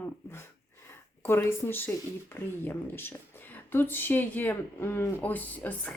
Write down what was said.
корисніше і приємніше. Тут ще є ось.